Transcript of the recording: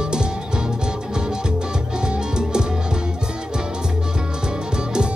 (no speech)